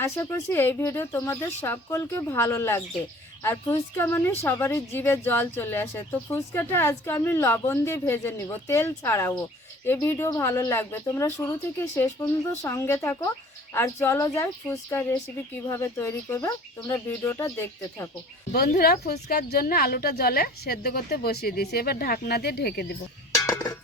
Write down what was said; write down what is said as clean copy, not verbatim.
আশা করছি এই ভিডিও তোমাদের সকলকে ভালো লাগবে। আর ফুচকা মানে সবারই জিভে জল চলে আসে। তো ফুচকাটা আজকে আমি লবণ দিয়ে ভেজে নিব, তেল ছাড়াও। এই ভিডিও ভালো লাগবে, তোমরা শুরু থেকে শেষ পর্যন্ত সঙ্গে থাকো। আর চলো যাই ফুচকার রেসিপি কিভাবে তৈরি করবে, তোমরা ভিডিওটা দেখতে থাকো। বন্ধুরা, ফুচকার জন্য আলুটা জলে সেদ্ধ করতে বসিয়ে দিয়েছি, এবার ঢাকনা দিয়ে ঢেকে দেবো।